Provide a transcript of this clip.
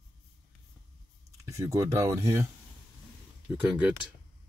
If you go down here, you can get.